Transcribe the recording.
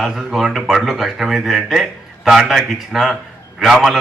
Classes కావాలంటే బడులు కష్టమైతే అంటే తాండాకి ఇచ్చిన గ్రామాల.